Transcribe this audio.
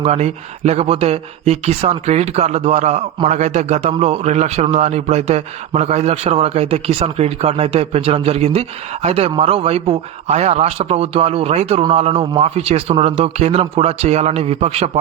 కానీ లేకపోతే ఈ కిసాన్ క్రెడిట్ కార్డుల ద్వారా మనకైతే గతంలో 2 లక్షలు ఉన్నదాన్ని ఇప్పుడైతే మనకు 5 లక్షల వరకు అయితే కిసాన్ క్రెడిట్ కార్డును అయితే పెంచడం జరిగింది. అయితే మరోవైపు ఆయా రాష్ట్ర ప్రభుత్వాలు రైతు రుణాలను మాఫీ చేస్తుండడంతో కేంద్రం కూడా చేయాలని విపక్ష.